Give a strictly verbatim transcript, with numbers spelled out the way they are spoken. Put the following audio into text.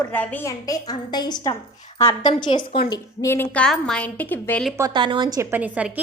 రవి అంటే అంత ఇష్టం, అర్థం చేసుకోండి. నేను ఇంకా మా ఇంటికి వెళ్ళిపోతాను అని చెప్పనేసరికి.